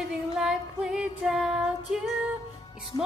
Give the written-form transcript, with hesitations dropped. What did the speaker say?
Living life without you is more.